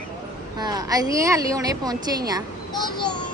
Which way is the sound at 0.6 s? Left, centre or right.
Centre.